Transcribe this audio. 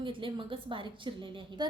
घेतले, मगच बारीक चिरलेले आहे. तर.